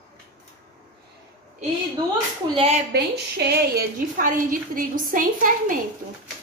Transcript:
E 2 colheres bem cheias de farinha de trigo sem fermento.